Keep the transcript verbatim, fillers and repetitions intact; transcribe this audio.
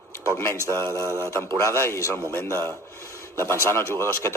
Poc menys de, de, de temporada i és el moment de, de pensar en els jugadors que.